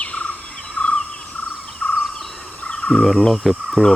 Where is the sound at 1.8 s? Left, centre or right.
Left.